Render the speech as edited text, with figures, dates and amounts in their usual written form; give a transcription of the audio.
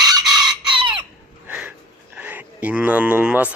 İnanılmaz.